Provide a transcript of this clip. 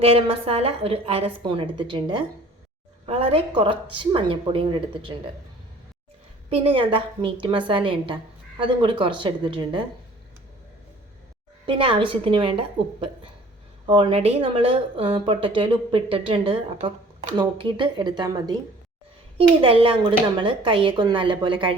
ഗരം മസാല ഒരു അര സ്പൂൺ എടുത്തിട്ടുണ്ട്. വളരെ കുറച്ച് മഞ്ഞൾപ്പൊടിയും കൂടി എടുത്തിട്ടുണ്ട്. പിന്നെ ഞാൻ മീറ്റ് മസാല ഉണ്ടാ, അതും കൂടി കുറച്ചെടുത്തിട്ടുണ്ട്. പിന്നെ ആവശ്യത്തിന് വേണ്ട ഉപ്പ്. ഓൾറെഡി നമ്മൾ പൊട്ടറ്റോയിൽ ഉപ്പിട്ടിട്ടുണ്ട്, അപ്പോൾ നോക്കിയിട്ട് എടുത്താൽ മതി. ഇനി ഇതെല്ലാം കൂടി നമ്മൾ കൈയൊക്കെ ഒന്ന് നല്ലപോലെ കഴുകി.